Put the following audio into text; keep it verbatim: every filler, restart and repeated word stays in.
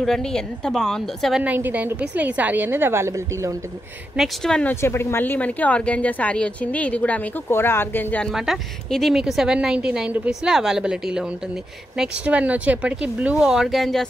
చూడండి ఎంత బాగుందో. Seven ninety nine రూపీస్లో ఈ సారీ అనేది అవైలబిలిటీలో ఉంటుంది. నెక్స్ట్ వన్ వచ్చేప్పటికి మళ్ళీ మనకి ఆర్గాంజా శారీ వచ్చింది. ఇది కూడా మీకు కోరా ఆర్గాంజా అనమాట. ఇది మీకు seven ninety nine రూపీస్లో అవైలబిలిటీలో ఉంటుంది. నెక్స్ట్ వన్ వచ్చేప్పటికి బ్లూ ఆర్గాంజా.